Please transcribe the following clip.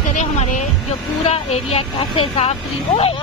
करें हमारे जो पूरा एरिया कैसे साफ।